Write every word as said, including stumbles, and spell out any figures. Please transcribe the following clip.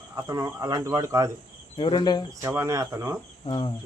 అతను అలాంటి వాడు కాదు. ఎవరండి? శివ అనే అతను. ఆ.